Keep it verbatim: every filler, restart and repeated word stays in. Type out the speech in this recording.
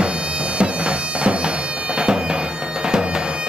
(no speech)